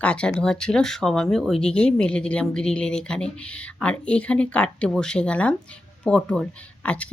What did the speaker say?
কাঁচা ধোয়া ছিল সব আমি ওই দিকেই মেলে দিলাম গ্রিলের এখানে। আর এখানে কাটতে বসে গেলাম পটল। আজকে।